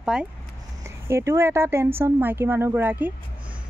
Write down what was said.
পায়। এইটোও এটা টেনশ্যন মাইকী মানুহগৰাকী।